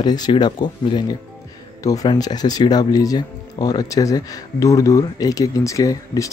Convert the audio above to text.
Seed आपको मिलेंगे। तो फ्रेंड्स ऐसे सीड आप लीजिए और अच्छे से दूर दूर 1-1 इंच के डिस्टेंस।